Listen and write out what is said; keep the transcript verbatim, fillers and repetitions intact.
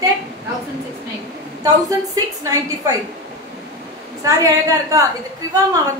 Thousand six ninety. Thousand six ninety five. Saree அழகா இருக்கா? இது கிரிவாமா வந்து.